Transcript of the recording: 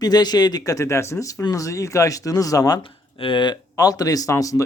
Bir de şeye dikkat edersiniz. Fırınınızı ilk açtığınız zaman alt rezistansında.